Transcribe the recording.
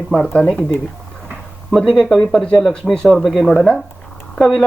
ಮಾಡ್ತಾನೆ ಇದ್ದೀವಿ. ಮೊದಲಿಗೆ ಕವಿ ಪರಿಚಯ ಲಕ್ಷ್ಮೀಶ್ ಅವ್ರ ಬಗ್ಗೆ ನೋಡೋಣ. ಕವಿ.